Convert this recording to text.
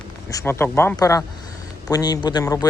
Шматок бампера по ній будемо робити.